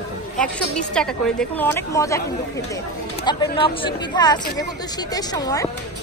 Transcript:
120 টাকা করে। দেখুন অনেক মজা কিন্তু খেতে। তারপরে নকশি পিঠা আছে, যেহেতু শীতের সময়।